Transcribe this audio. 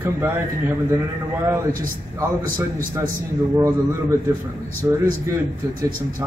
Come back and you haven't done it in a while, it just all of a sudden you start seeing the world a little bit differently. So it is good to take some time.